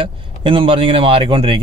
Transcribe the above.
എന്നും പറഞ്ഞിങ്ങനെ മാറിക്കൊണ്ടിരിക്കും.